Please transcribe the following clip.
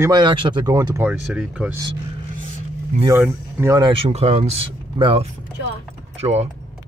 We might actually have to go into Party City because Neon Ice Cream Clown's mouth. Jaw. Jaw.